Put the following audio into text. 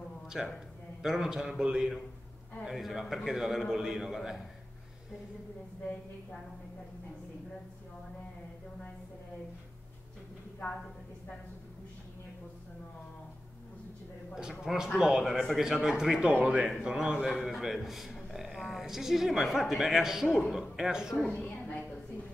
Certo, però non c'hanno il bollino. E dice, ma perché deve avere il bollino? Per esempio le sveglie che hanno un meccanismo di vibrazione devono essere certificate perché stanno sotto i cuscini e può succedere qualcosa. Possono esplodere perché c'hanno il tritolo dentro, no? Le sveglie. Sì, ma infatti è assurdo, è assurdo. Ma è così.